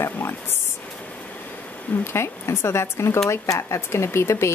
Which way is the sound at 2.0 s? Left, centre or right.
Left.